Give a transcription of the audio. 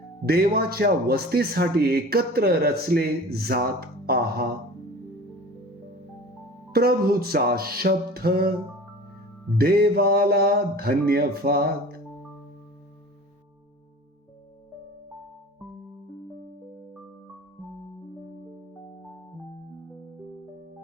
देवाच्या वस्तीसाठी एकत्र रचले जात आहात. प्रभूचा शब्द. देवाला धन्यवाद.